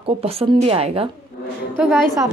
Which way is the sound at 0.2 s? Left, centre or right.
Right.